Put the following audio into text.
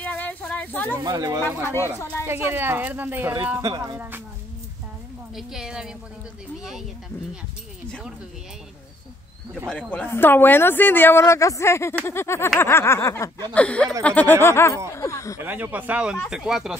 Es más, le voy a dar una cora. Yo quiero ir a ver dónde llegábamos a ver a mi mamita. Bien bonito. Es que era bien bonito de vía ella también, arriba en el bordo, vía ella. Yo parezco la... Está bueno, Cindy, ya por lo que sé. Ya no me acuerdo cuando le llevaban como el año pasado, entre 4.